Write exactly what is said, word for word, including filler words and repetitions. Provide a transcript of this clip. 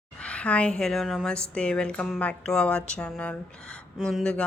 Hi, hello, నమస్తే, welcome back to our channel. ముందుగా.